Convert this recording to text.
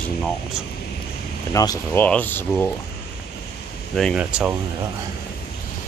Not. It'd be nice if there was, but they ain't going to tell me that.